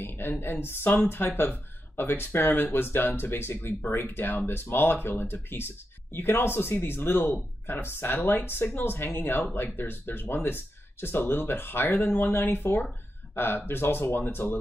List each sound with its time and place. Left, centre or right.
0.0 s speech: left